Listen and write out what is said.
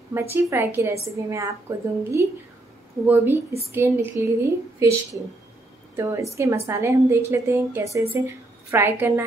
मच्छी फ्राई की रेसिपी मैं आपको दूंगी, वो भी स्किन निकली हुई फ़िश की। तो इसके मसाले हम देख लेते हैं कैसे इसे फ्राई करना।